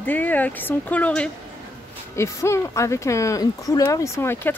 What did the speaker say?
Des qui sont colorés et font avec une couleur, ils sont à 4.